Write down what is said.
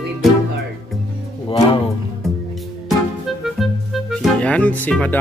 Card. Wow. Yan, si Madam.